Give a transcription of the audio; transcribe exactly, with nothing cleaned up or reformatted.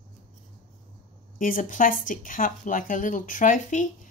Is a plastic cup, like a little trophy.